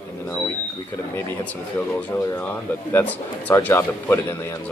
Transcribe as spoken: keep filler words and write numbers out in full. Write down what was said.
And, you know, we, we could have maybe hit some field goals earlier on, but that's it's our job to put it in the end zone.